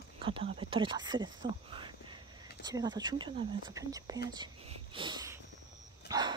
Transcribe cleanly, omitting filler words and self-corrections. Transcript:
가다가 배터리 다 쓰겠어. 집에 가서 충전하면서 편집해야지.